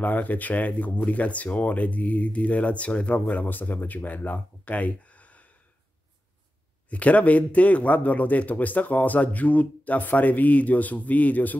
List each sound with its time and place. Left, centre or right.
0.0 s speech: left
6.9 s speech: left